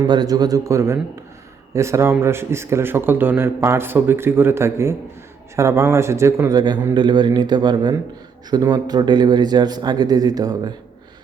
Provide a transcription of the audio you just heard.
নাম্বারে যোগাযোগ করবেন। এছাড়াও আমরা স্কেলের সকল ধরনের পার্টসও বিক্রি করে থাকি। সারা বাংলাদেশে যে কোনো জায়গায় হোম ডেলিভারি নিতে পারবেন, শুধুমাত্র ডেলিভারি চার্জ আগে দিয়ে দিতে হবে।